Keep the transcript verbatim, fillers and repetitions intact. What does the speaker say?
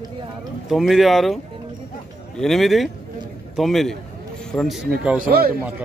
తొమ్మిది ఆరు ఎనిమిది తొమ్మిది. ఫ్రెండ్స్, మీకు అవసరం అయితే మాట్లాడు.